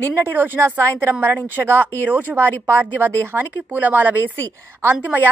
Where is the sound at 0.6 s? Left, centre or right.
Right.